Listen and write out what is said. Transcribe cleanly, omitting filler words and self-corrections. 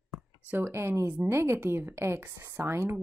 So n is negative x sine